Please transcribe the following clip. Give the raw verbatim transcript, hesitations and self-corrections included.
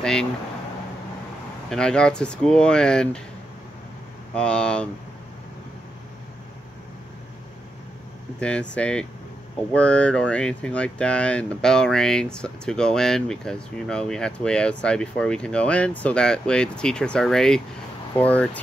Thing. And I got to school and um didn't say a word or anything like that, and the bell rang to go in because, you know, we have to wait outside before we can go in, so that way the teachers are ready for